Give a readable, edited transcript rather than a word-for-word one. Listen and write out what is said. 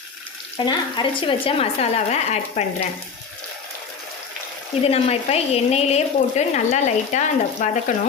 இப்போ நான் அரைச்சி வச்ச மசாலாவை ஆட் பண்ணுறேன். இது நம்ம இப்போ எண்ணெயிலே போட்டு நல்லா லைட்டாக அந்த வதக்கணும்.